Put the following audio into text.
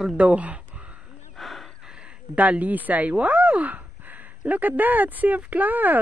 Dalisay. Wow! Look at that, sea of clouds.